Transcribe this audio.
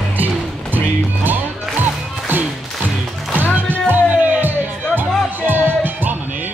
2, 3, 4, clap. 2, 3, 4. Promenade, start walking. Promenade.